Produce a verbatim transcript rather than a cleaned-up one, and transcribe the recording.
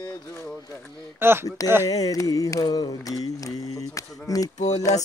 तेरी होगी। मिपोला।